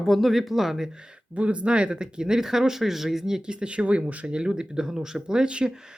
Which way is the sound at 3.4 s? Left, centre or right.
Right.